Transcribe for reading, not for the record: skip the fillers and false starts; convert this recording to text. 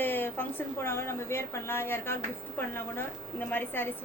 Function போனாலும் நம்ம வேர் பண்ணலாம், யாருக்காவது கிஃப்ட் பண்ணால் கூட இந்த மாதிரி சாரீஸ்.